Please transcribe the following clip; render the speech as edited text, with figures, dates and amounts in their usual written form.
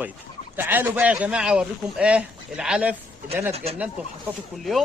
تعالوا بقى يا جماعة اوريكم العلف اللي أنا اتجننت وحطيته كل يوم.